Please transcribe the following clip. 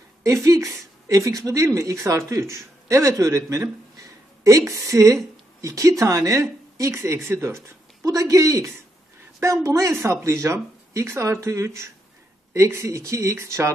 Fx, fx bu değil mi? X artı 3. Evet öğretmenim. Eksi 2 tane x eksi 4. Bu da gx. Ben bunu hesaplayacağım. X artı 3 eksi 2x çarpı.